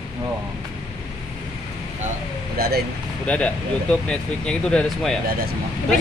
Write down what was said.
Oh. Udah ada ini. Udah ada. YouTube, Netflix-nya itu udah ada semua ya? Udah ada semua.